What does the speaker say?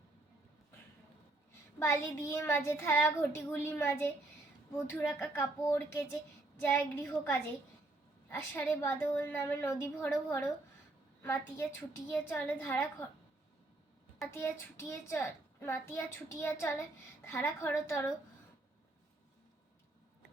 বালি দিয়ে মাঝে থালা ঘটিগুলি মাঝে, বধূরাকা কাপড় কেচে যায় গৃহ কাজে। আষাঢ়ে বাদল নামে নদী ভরো ভরো, মাতিয়া ছুটিয়া চলে ধারা মাতিয়া ছুটিয়া চলে ধারা খরতর।